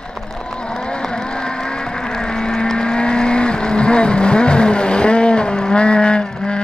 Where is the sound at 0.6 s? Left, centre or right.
Left.